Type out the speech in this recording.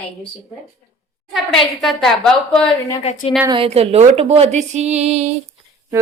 આપણે આજે ધાબા ઉપર વિના કાચીનાનો એ તો લોટ બોધી છી.